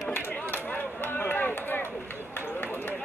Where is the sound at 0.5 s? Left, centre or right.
Left.